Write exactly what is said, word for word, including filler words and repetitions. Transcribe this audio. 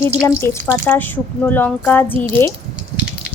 দিয়ে দিলাম তেজপাতা, শুকনো লঙ্কা, জিরে।